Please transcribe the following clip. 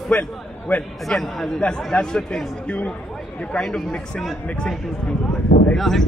Well, again, that's the thing. You're kind of mixing two things, right?